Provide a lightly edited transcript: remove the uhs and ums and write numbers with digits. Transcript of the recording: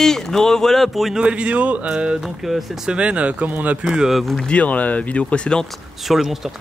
Nous revoilà pour une nouvelle vidéo. Cette semaine, comme on a pu vous le dire dans la vidéo précédente sur le Monster Truck.